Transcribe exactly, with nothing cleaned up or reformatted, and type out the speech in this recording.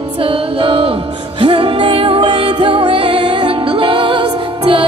So low, honey, where the wind blows.